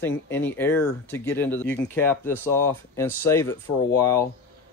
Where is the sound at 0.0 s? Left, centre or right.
Centre.